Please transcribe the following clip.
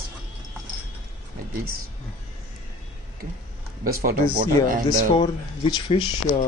Like this. Okay. Best for top water. Yeah, this for which fish?